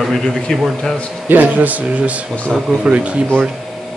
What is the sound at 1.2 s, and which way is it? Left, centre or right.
Speech, right.